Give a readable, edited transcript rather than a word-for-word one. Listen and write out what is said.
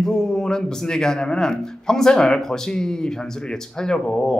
이분은 무슨 얘기 하냐면은 평생을 거시 변수를 예측하려고.